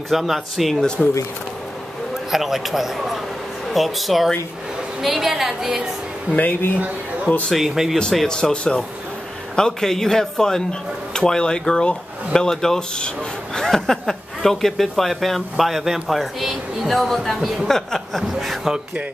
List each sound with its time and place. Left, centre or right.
0.1 s speech: centre
0.7 s a man's voice: centre
2.3 s speech: centre
6.3 s speech: left
7.5 s speech: centre
8.3 s a man's voice: centre